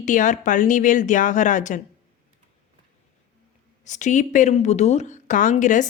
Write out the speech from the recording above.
PTR Palanivel Thiagarajan. Sriperumbudur Congress.